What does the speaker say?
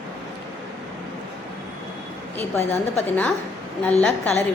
இப்போ இதை வந்து பார்த்திங்கன்னா நல்லா கலரி.